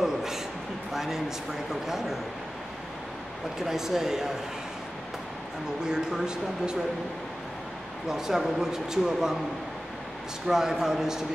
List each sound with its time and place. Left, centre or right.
0.0 s a sound: centre
0.9 s a man's voice: centre
3.5 s a man's voice: centre
5.9 s a man's voice: centre
8.1 s a man's voice: centre
10.5 s a man's voice: centre